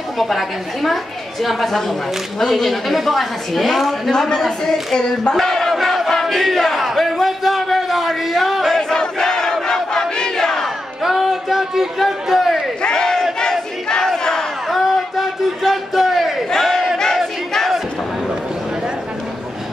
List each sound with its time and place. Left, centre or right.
0.2 s a woman's voice: centre
4.1 s a woman's voice: centre
5.3 s crowd: centre
5.8 s battle cry: centre
8.9 s battle cry: centre
11.0 s a sound: centre
12.8 s battle cry: centre
14.7 s a sound: centre